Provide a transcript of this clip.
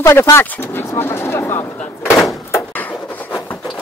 Super gepackt. Nächstes Mal kannst du wieder fahren mit deinem.